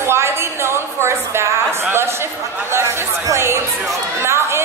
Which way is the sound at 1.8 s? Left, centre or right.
Right.